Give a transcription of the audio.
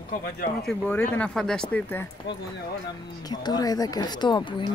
Ό,τι μπορείτε να φανταστείτε. Και τώρα είδα και αυτό που είναι.